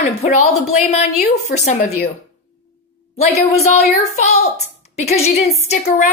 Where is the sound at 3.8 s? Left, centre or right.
Left.